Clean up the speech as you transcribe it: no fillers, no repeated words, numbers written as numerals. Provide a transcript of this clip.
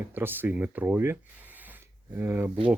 Троси метрові. Блок.